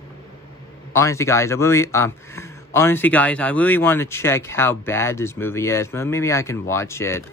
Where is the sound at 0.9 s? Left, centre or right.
Centre.